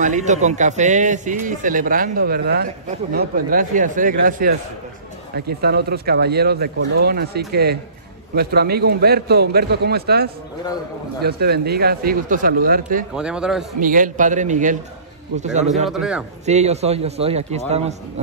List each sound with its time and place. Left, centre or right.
0.0 s a man's voice: right
13.1 s a man's voice: centre
13.7 s a man's voice: right
15.9 s a man's voice: centre
16.4 s a man's voice: centre